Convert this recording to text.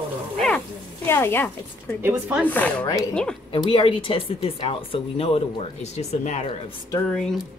Yeah. It's pretty It was fun sale, right? Yeah. And we already tested this out, so we know it'll work. It's just a matter of stirring.